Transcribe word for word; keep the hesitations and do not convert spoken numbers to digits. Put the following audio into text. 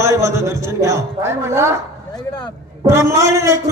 माझं दर्शन घ्या. काय म्हणला? ब्रह्मांड.